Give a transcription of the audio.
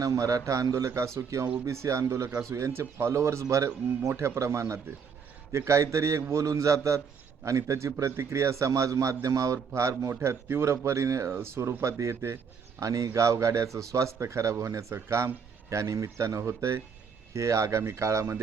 मराठा आंदोलक असो किंवा OBC आंदोलक असो, यांचे फॉलोअर्स मोठ्या प्रमाणात आहेत. ते काहीतरी एक बोलून जातात आणि त्याची प्रतिक्रिया समाज माध्यमावर फार मोठ्या तीव्र स्वरूपात येते आणि गावगाड्याचं स्वास्थ्य खराब होण्याचं काम या निमित्तानं होतं आहे. हे आगामी काळामध्ये.